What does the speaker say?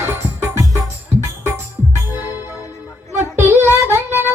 ಮುಟ್ಟಿಲ್ಲ ಗಂಡನ.